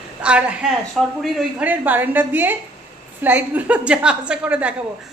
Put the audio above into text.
আর হ্যাঁ, সরপুরির ওই ঘরের বারান্দা দিয়ে ফ্লাইটগুলো যা আসা করে দেখাবো।